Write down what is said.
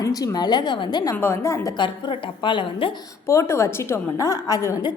5 மிளகை வந்து நம்ம வந்து அந்த கற்பூர டப்பாவில் வந்து போட்டு வச்சிட்டோம்னா அது வந்து.